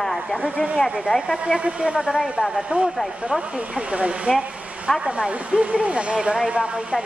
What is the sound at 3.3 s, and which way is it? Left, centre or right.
Speech, right.